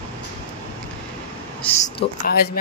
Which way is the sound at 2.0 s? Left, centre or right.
Left.